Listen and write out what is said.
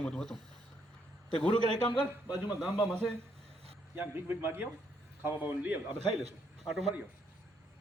બધું હતું. તે ગુરુ કે એક કામ કર, બાજુમાં ગામ બામ હશે ત્યાં ભીખ ભીખ માગી આવ, ખાવા બાવાનું લઈ આવ, આપણે ખાઈ લેશું, આટો મારી આવ.